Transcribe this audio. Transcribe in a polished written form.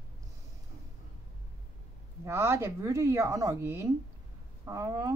Ja, der würde hier auch noch gehen. Aber.